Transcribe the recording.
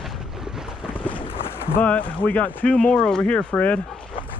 But we got two more over here, Fred.